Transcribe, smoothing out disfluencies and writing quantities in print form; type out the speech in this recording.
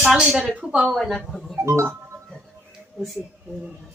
ভালোই এবারে ফুপাও হয় না কোনো। না। বুঝছি।